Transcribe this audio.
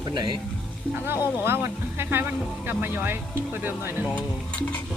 คนไหน แล้วก็โอบอกว่าวันคล้ายๆมันกลับมาย้อยกว่าเดิมหน่อยนะ ลอง